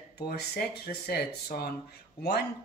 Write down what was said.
Pour cette recette sont 1.